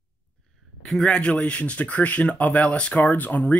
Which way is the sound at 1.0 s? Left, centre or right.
Centre.